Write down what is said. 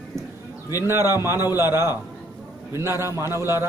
విన్నారా మానవులారా, విన్నారా మానవులారా?